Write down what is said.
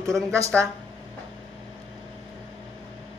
Não gastar.